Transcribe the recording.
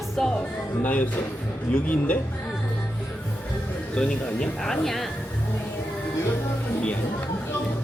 써. 나였어? 6인데? 써니가 아니야? 아니야. 미안.